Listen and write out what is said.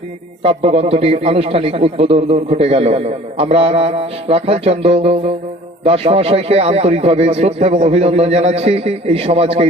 কাব্যগ্রন্থটির আনুষ্ঠানিক উদ্বোধন ঘটে গেল। আমরা রাখালচন্দ্র দাস মহাশয়কে আন্তরিকভাবে শ্রদ্ধা এবং অভিনন্দন জানাচ্ছি এই সমাজকে।